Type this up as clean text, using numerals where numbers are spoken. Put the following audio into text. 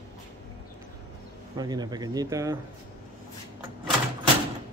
Máquina pequeñita.